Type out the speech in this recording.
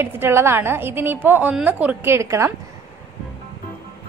എടുത്തിട്ടുള്ളതാണ്. ഇതിനിപ്പോൾ ഒന്ന് കുറുക്കിയെടുക്കണം.